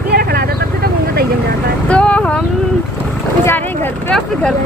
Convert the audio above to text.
खड़ा था तब से तो मुंह जम जाता है। तो हम अभी जा रहे हैं घर पे और फिर घर।